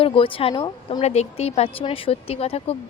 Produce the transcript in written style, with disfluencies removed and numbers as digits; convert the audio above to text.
গোছানো, তোমরা দেখতেই পাচ্ছ, মানে সত্যি কথা খুব।